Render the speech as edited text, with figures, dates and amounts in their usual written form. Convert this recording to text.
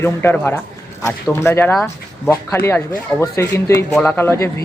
রুমটার ভাড়া। আর তোমরা যারা বকখালি আসবে অবশ্যই কিন্তু এই বলাকা লজে।